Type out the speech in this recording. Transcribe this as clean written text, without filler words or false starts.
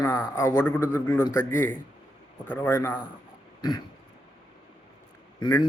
ఆ ఒడుగుడు తగ్గి ఒక రకమైన నిండు.